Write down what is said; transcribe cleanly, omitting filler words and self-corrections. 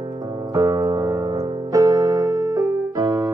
(no speech)